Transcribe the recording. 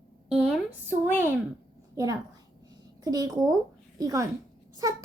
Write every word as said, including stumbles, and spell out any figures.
im, swim 이라고 해. 그리고 이건.